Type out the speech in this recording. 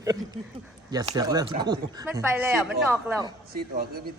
อย่าเสือกเรื่องกู มันไปแล้ว มันออกแล้ว ซีดออกคือมี